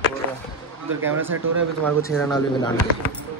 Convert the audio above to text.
और उधर camera set हो रहा है, अभी तुम्हारे को छेरा नाल भी मिलाने।